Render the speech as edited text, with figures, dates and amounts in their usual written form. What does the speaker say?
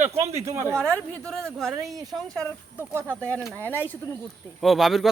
কম দিই তোমার। ঘরের ভিতরে ঘরের এই সংসারের তো কথা তো এনে না, এনে আইছো তুমি ঘুরতে। ও ভাবির।